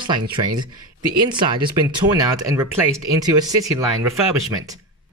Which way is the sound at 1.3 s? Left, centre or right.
Centre.